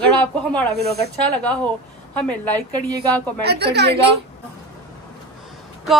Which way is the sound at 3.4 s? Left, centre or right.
Right.